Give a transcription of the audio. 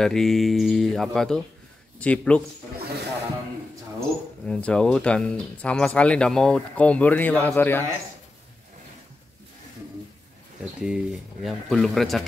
Dari apa tuh? Cipluk. Perjalanan jauh. Jauh dan sama sekali tidak mau kombor nih Pak Akbar ya. Jadi yang belum rezeki.